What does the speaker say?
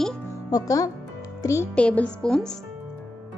ఒక 3 table spoons.